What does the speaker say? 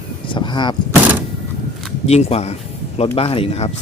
สภาพ ยิ่งกว่ารถบ้านอีกนะครับ